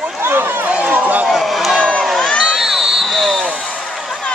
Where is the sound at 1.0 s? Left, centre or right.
Right.